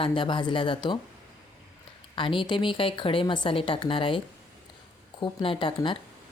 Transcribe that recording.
कांदा भाजला जातो. आणि इथे मी काही खडे मसाले टाकणार आहे, खूप नाही टाकणार.